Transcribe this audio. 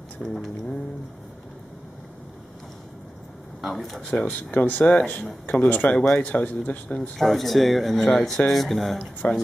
So it'll go and search, comes up straight away, tells you the distance. Drive 2, and then drive 2, it's gonna find.